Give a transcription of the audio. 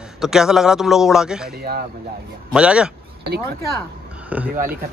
तो कैसा लग रहा तुम लोगों को उड़ा के? बढ़िया, मजा आ गया। मजा आ गया? और क्या? दिवाली।